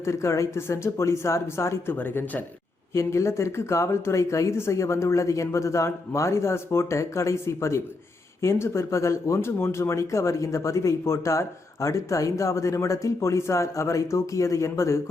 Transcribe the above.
அழைத்து சென்று போலீசார் விசாரித்து வருகின்றனர். என் இல்லத்திற்கு காவல்துறை கைது செய்ய வந்துள்ளது என்பதுதான் மாரிதாஸ் போட்ட கடைசி பதிவு. இன்று பிற்பகல் 1:03 மணிக்கு அவர் இந்த பதிவை போட்டார். அடுத்த 5வது நிமிடத்தில் போலீசார் அவரை தூக்கியது என்பது.